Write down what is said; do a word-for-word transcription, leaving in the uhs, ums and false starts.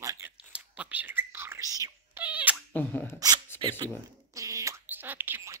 Папа Сережа, красив. Ага, спасибо. Сладкий мой.